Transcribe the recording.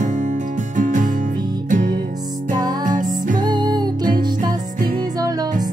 Wie ist das möglich, dass die so lustig